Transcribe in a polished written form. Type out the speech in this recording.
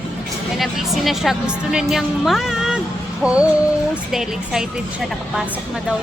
Ay, na-busy na siya. Gusto na niyang mag-post dahil excited siya. Nakapasok na daw.